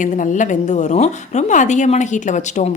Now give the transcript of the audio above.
நல்லா வெந்து வரும். ரொம்ப அதிகமான ஹீட்டில் வச்சிட்டோம்.